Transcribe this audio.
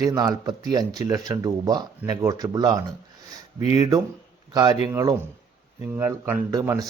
45 ലക്ഷം രൂപ നെഗോഷ്യബിൾ ആണ്. വീടും കാര്യങ്ങളും നിങ്ങൾ കണ്ട് മനസ്സിലാക്കി.